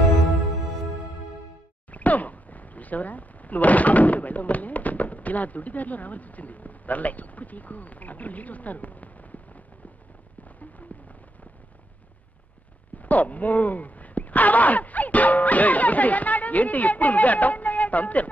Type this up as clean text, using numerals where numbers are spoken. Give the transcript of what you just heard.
చూసావరా, నువ్వు వెళ్ళడం వల్లే ఇలా దొడ్డిదారిలో రావాల్సి వచ్చింది. సర్లే, చప్పుడు చేయకు, అందరూ లేచి వస్తారు. అమ్మో, ఏంటి ఎప్పుడు నువ్వే అంటావు? తంతే.